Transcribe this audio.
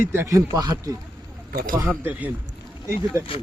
দেখেন পাহাড়টি, পাহাড় দেখেন, এই যে দেখেন।